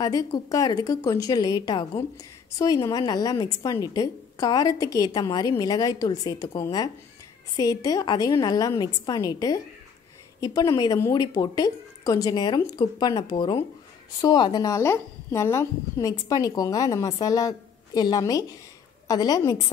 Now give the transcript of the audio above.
அது குக் ஆகிறதுக்கு கொஞ்சம் லேட் ஆகும். ஸோ இந்த மாதிரி நல்லா மிக்ஸ் பண்ணிவிட்டு காரத்துக்கு ஏற்ற மாதிரி மிளகாய்த்தூள் சேர்த்துக்கோங்க. சேர்த்து அதையும் நல்லா மிக்ஸ் பண்ணிவிட்டு இப்போ நம்ம இதை மூடி போட்டு கொஞ்ச நேரம் குக் பண்ண போகிறோம். ஸோ அதனால் நல்லா மிக்ஸ் பண்ணிக்கோங்க. அந்த மசாலா எல்லாமே அதில் மிக்ஸ்.